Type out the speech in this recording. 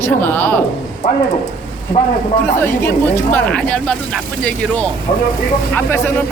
차가. 빨래도 집안에서만 그래서 이게 뭐 정말 아니 할 말로 나쁜 얘기로 앞에서는.